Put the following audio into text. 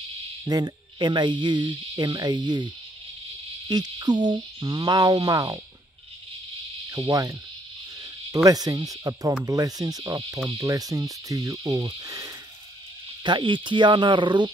Then M-A-U, M-A-U. Iku Mau Mau. Hawaiian. Blessings upon blessings upon blessings to you all. Tahitiana.